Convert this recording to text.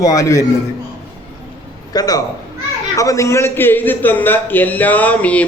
വാല് വരുന്നത് കണ്ടോ? അപ്പൊ നിങ്ങൾക്ക് എഴുതി തന്ന എല്ലാ മീമും.